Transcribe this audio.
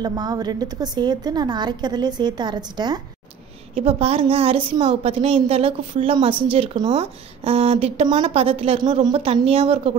மாவு ரெண்டுத்துக்கும் சேர்த்து நான் அரைக்கிறதுலேயே சேர்த்து அரைச்சிட்டேன். இப்போ பாருங்கள், அரிசி மாவு பார்த்திங்கன்னா இந்த அளவுக்கு ஃபுல்லாக மசிஞ்சிருக்கணும். திட்டமான பதத்தில் இருக்கணும், ரொம்ப தண்ணியாகவும் இருக்கக்கூடாது.